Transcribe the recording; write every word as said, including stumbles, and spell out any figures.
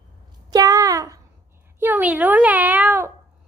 จ้า ยูมิรู้แล้ว